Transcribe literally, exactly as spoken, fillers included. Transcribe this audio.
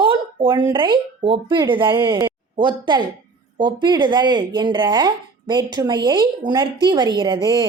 ஒன்றை ஒப்பிடுதல், ஒத்தல், ஒப்பிடுதல் என்ற வேற்றுமையை உணர்த்தி வருகிறது.